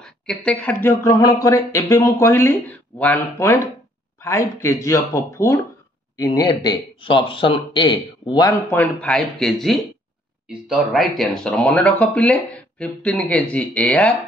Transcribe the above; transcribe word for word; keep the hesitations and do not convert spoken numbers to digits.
କେତେ ଖାଦ୍ୟ ଗ୍ରହଣ କରେ ଏବେ ମୁଁ କହିଲି one point five kg of food in a day. So option A one point five kg is the right answer. ମନେ ରଖ ପିଲେ, fifteen KG air.